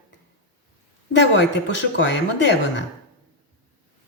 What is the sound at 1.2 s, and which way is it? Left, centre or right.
Speech, left.